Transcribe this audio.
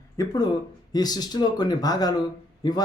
ఇప్పుడు ఈ సృష్టిలో కొన్ని భాగాలు.